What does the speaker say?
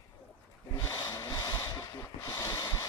David Island is situated.